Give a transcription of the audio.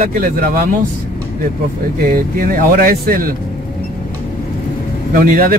Que les grabamos, que tiene ahora es la unidad de